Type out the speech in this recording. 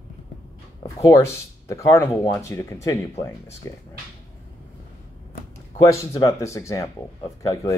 Of course, the carnival wants you to continue playing this game, right? Questions about this example of calculating?